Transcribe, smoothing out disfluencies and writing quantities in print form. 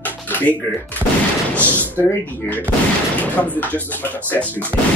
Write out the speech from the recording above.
Bigger, sturdier, it comes with just as much accessories. And